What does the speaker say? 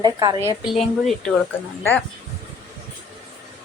കറിവേപ്പിലയും കൂടി ഇട്ട് കൊടുക്കുന്നുണ്ട്.